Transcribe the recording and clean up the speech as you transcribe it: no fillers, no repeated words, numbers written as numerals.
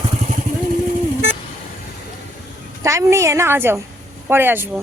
Time নেই না, আ যাও, পরে আসবো।